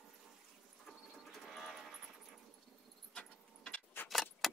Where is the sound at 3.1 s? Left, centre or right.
Centre.